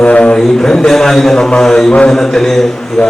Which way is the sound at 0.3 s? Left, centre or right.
Centre.